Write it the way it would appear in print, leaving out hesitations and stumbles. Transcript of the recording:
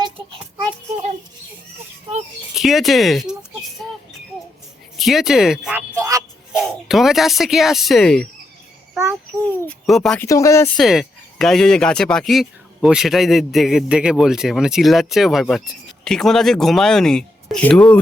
কি হয়েছে? কি হয়েছে? তোমার কাছে আসছে? কে আসছে? ও পাখি তোমার কাছে আসছে। গাছ, ওই যে গাছে পাখি, ও সেটাই দেখে বলছে, মানে চিল্লাচ্ছে, ও ভয় পাচ্ছে। ঠিক মতো আজকে ঘুমায়ও নি।